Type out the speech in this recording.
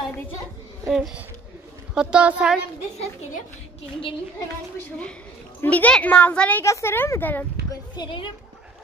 Sadece. Evet. Hatta sen Bir de ses geliyor. Gelin gelin hemen koşalım. Bir de manzarayı gösterelim mi Derin? Gösterelim.